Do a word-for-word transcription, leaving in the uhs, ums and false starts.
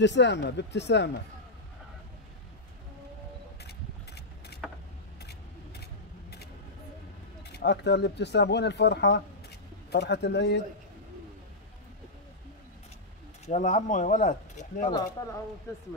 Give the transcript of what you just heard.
ابتسامة بابتسامة. أكثر الابتسامة. وين الفرحة؟ فرحة العيد. يلا عمو يا ولد حليوة. طلع طلع وابتسمت.